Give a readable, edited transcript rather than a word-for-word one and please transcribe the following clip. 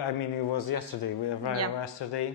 I mean, it was yesterday. We arrived yesterday.